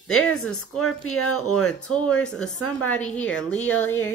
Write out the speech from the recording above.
There's a Scorpio or a Taurus or somebody here, Leo here.